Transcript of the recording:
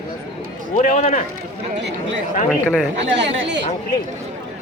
ಊರು ಯಾವ್ದಣ್ಣ? ಅಂಕಲೆ. ಅಂಕ್ಲಿ.